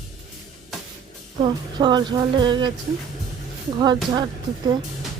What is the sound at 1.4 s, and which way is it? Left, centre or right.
Speech, centre.